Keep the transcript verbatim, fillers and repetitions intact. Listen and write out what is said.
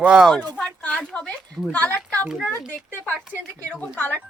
Wow. All over কাজ হবে। কালারটা আপনারা দেখতে পাচ্ছেন যে কিরকম কালারটা।